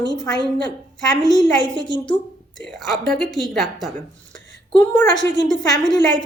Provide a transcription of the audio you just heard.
Family লাইফে কিন্তু আপনাকে ঠিক রাখতে হবে। কুম্ভ রাশি কিন্তু ফ্যামিলি লাইফে।